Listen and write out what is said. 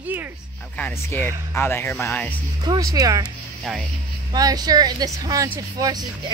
Years. I'm kind of scared. Ow, that hurt my eyes. Of course we are. All right. Well, I'm sure this haunted forest is.